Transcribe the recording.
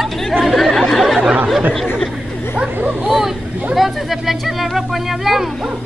Uy, entonces de planchar la ropa ni hablamos.